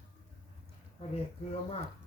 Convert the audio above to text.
ปลาแดกเกลือมาก